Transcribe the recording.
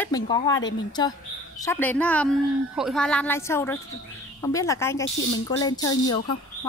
Mình có hoa để mình chơi. Sắp đến hội hoa lan Lai Châu rồi. Không biết là các anh các chị mình có lên chơi nhiều không?